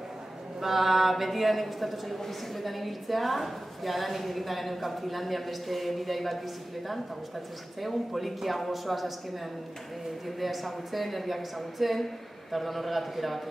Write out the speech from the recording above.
Ba, betidanik gustatu zaigu bizikletan ibiltzea, jadanik eginda geneukan Finlandian beste bidai bat bizikletan, eta gustatzen zitzaigun, polikiago zoaz azkenean jendea ezagutzen, herriak ezagutzen, eta orduan horregatik erabaki.